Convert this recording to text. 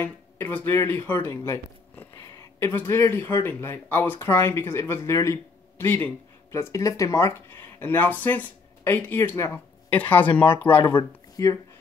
It was literally hurting, like, it was literally hurting, like, I was crying because it was literally bleeding. Plus, it left a mark, and now since 8 years now, it has a mark right over here.